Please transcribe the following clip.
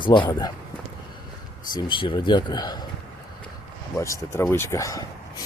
Злагоди. Всім щиро дякую. Бачите, травичка.